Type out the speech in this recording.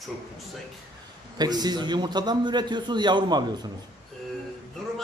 Çok yüksek. Peki siz yumurtadan mı üretiyorsunuz, yavru mu alıyorsunuz? Duruma